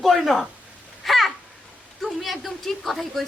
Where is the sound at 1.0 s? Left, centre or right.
Centre.